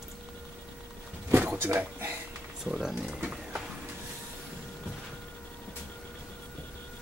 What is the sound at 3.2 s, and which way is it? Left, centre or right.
Wild animals, centre.